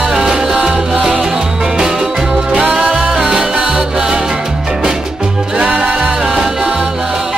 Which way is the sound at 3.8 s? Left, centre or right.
Centre.